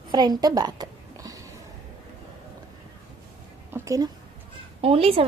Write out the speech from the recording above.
Front back, ఓకేనా? Only.